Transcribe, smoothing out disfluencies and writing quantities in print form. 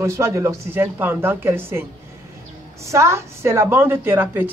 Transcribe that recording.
Reçoit de l'oxygène pendant qu'elle saigne. Ça, c'est la bande thérapeutique.